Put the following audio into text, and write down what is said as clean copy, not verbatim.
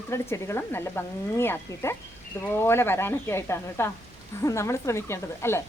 ചെടികളും നല്ല ഭംഗിയാക്കിയിട്ട് ഇതുപോലെ വരാനൊക്കെ ആയിട്ടാണ് കേട്ടോ നമ്മൾ ശ്രമിക്കേണ്ടത്, അല്ലേ?